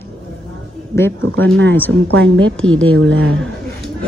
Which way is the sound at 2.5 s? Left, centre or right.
Centre.